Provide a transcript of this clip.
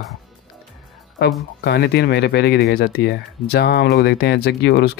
अब कहानी 3 महीने पहले की दिखाई जाती है, जहां हम लोग देखते हैं जग्गी और उसके।